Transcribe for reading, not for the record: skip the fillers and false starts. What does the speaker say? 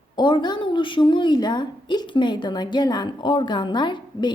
Organ oluşumuyla ilk meydana gelen organlar